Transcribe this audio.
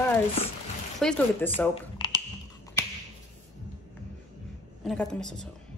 Guys, please go get this soap. And I got the mistletoe.